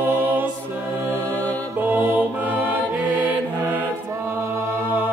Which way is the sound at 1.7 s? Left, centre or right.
Right.